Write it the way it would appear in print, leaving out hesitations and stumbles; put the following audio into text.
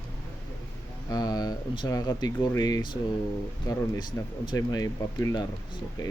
Unsa nga category. So karon is na unsay may popular. So kay.